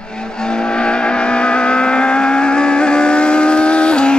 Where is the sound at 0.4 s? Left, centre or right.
Left.